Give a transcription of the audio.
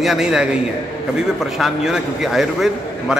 नहीं रह गई हैं। कभी भी परेशान नहीं होना, क्योंकि आयुर्वेद हमारा।